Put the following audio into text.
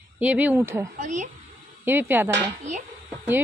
ये भी ऊँट है। और ये? ये भी प्यादा है। ये? ये।